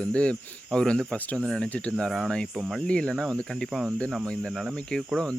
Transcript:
வந்து அவர் வந்து ஃபஸ்ட்டு வந்து நினச்சிட்டு இருந்தார். ஆனால் இப்போ மல்லி இல்லைன்னா வந்து கண்டிப்பாக வந்து நம்ம இந்த நிலைமைக்கு கூட வந்து.